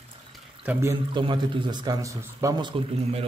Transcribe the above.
También tómate tus descansos. Vamos con tu número.